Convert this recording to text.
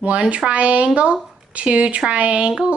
One triangle, two triangles,